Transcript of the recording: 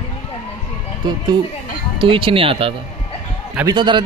तू ही नहीं आता था। अभी तो दर्द।